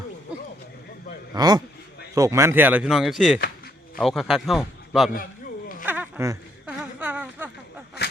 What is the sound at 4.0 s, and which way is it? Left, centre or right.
Speech, centre.